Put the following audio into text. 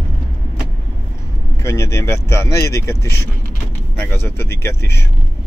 Könnyedén vette a negyediket is, meg az ötödiket is.